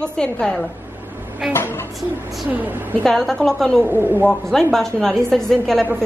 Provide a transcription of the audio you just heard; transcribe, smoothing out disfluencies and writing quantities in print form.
Você, Micaela? I'm a teacher. Micaela tá colocando o óculos lá embaixo no nariz, tá dizendo que ela é professora.